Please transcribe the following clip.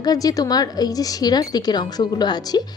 যে তোমার এই যে শিরার দিকের অংশগুলো আছে।